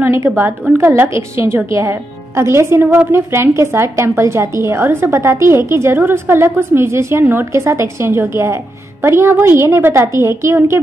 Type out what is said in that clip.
होने के बाद उनका लक एक्सचेंज हो गया है। अगले सीन वो अपने फ्रेंड के साथ टेम्पल जाती है और उसे बताती है कि जरूर उसका लक उस म्यूजिशियन नोट के साथ एक्सचेंज हो गया है, पर यहाँ वो ये नहीं बताती है कि उनके।